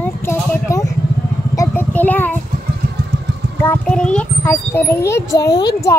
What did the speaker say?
क्या कहते हैं, तब तक के लिए गाते रहिए, हंसते रहिए। जय हिंद, जय।